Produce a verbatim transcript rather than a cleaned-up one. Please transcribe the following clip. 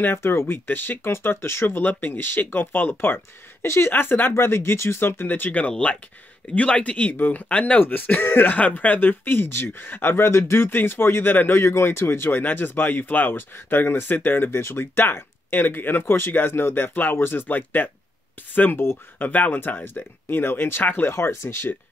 After a week, the shit gonna start to shrivel up and your shit gonna fall apart. And she, I said, I'd rather get you something that you're gonna like. You like to eat, boo. I know this. I'd rather feed you. I'd rather do things for you that I know you're going to enjoy, not just buy you flowers that are gonna sit there and eventually die. And, and of course, you guys know that flowers is like that symbol of Valentine's Day, you know, and chocolate hearts and shit.